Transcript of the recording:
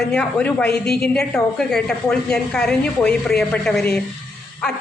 ഒരു വൈദികന്റെ ടോക്ക് കേട്ടപ്പോൾ ഞാൻ കരഞ്ഞുപോയി പ്രിയപ്പെട്ടവരെ.